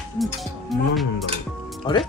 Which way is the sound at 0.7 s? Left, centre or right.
Centre.